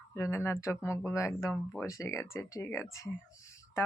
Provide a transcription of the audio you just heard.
জন্য না চোখ মুখগুলো একদম বসে গেছে, ঠিক আছে।